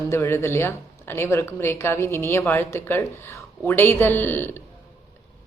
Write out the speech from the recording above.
வந்து விழுது இல்லையா? அனைவருக்கும் ரேகாவின் இனிய வாழ்த்துக்கள். உடைதல்.